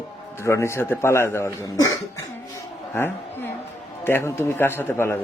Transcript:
রনির সাথে পালায় যাওয়ার জন্য। হ্যাঁ, তো এখন তুমি কার সাথে পালাবে?